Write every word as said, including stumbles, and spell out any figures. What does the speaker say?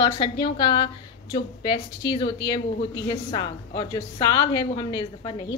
और सर्दियों का जो बेस्ट चीज़ होती है वो होती है साग, और जो साग है वो हमने इस दफ़ा नहीं।